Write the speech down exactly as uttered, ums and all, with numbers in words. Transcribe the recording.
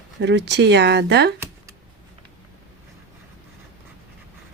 ರುಚಿಯಾದ.